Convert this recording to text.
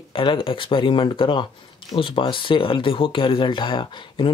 अलग एक्सपेरिमेंट करा, उस बात से देखो क्या रिजल्ट आया। इन्होंने।